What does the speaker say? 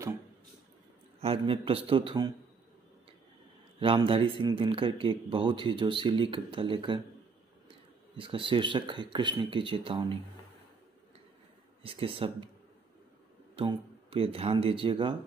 आज मैं प्रस्तुत हूँ रामधारी सिंह दिनकर की एक बहुत ही जोशीली कविता लेकर। इसका शीर्षक है कृष्ण की चेतावनी। इसके शब्दों पे ध्यान दीजिएगा।